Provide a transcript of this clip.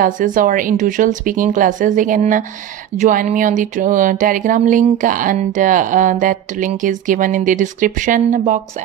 Classes or individual speaking classes, they can join me on the Telegram link, and that link is given in the description box.